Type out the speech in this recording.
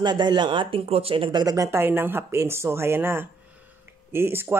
Na dahil ang ating crotch ay nagdagdag na tayo ng half inch. So, ayan na. I-squat.